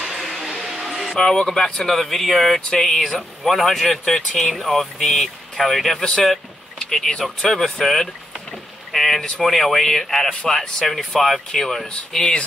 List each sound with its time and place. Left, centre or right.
0.0 s a sound: centre
1.1 s speech: centre
5.9 s speech: left
8.9 s a sound: centre
9.4 s speech: centre
10.9 s speech: centre
12.2 s speech: left